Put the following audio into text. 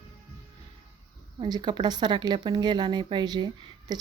म्हणजे कपडा सरकल्या पण गेला नाही पाहिजे.